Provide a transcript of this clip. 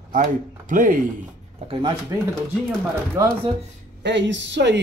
iPlay. Tá com a imagem bem redondinha, maravilhosa. É isso aí.